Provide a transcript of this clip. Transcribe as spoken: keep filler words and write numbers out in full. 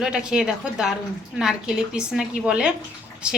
এটা খেয়ে দেখো দারুণ, নারকেলি পিস না কি বলে।